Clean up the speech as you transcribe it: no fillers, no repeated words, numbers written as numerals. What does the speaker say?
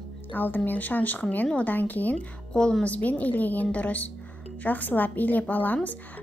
Алдымен шанышқымен, одан кейін қолымызбен илеген дұрыс. Жақсылап илеп аламыз.